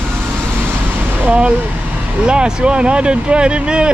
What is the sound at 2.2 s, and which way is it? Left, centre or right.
Speech, right.